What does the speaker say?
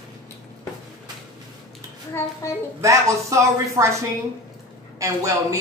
That was so refreshing and well needed.